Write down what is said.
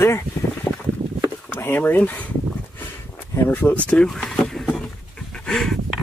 There. Put my hammer in. Hammer floats too.